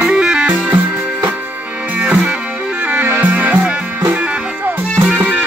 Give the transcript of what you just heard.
(no speech)